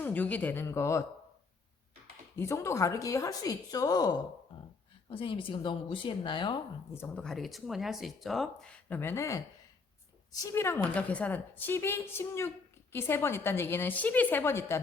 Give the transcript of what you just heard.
16이 되는 것. 이 정도 가르기 할 수 있죠. 선생님이 지금 너무 무시했나요? 이 정도 가르기 충분히 할 수 있죠. 그러면은 10이랑 먼저 계산한 12, 16이 세 번 있다는 얘기는 10이 세 번 있다는.